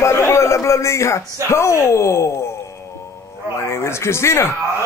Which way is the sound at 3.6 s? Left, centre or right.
Left.